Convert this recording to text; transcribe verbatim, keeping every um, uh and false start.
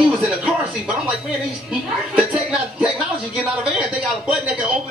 He was in a car seat, but I'm like, man, these, the techno- technology getting out of hand. They got a button that can open.